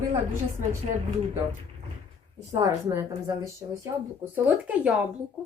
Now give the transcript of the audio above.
Робила дуже смачне блюдо. І зараз в мене там залишилось яблуко. Солодке яблуко.